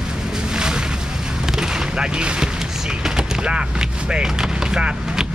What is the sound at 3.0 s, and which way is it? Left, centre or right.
Speech, centre.